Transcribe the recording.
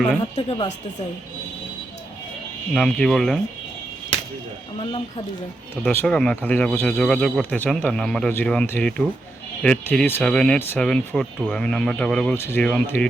আমার হাত থেকে বাঁচতে চাই। নাম কি বললেন? আমার নাম খাদিজা। তো দর্শক, আপনার খাদিজা বসে যোগাযোগ করতে চান, তার নাম্বারটা 01328378742। আমি নাম্বারটা আবার বলছি, 013।